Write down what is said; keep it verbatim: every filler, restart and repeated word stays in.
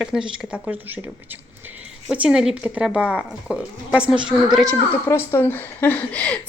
Книжечки також дуже любить. Оці наліпки треба, у вас можуть вони, до речі, бути просто.